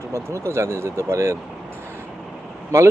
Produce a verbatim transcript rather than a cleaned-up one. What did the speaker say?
মাধ্যমে তা জানিয়ে যেতে পারেন।